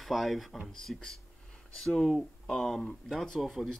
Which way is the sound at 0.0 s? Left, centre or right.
Centre.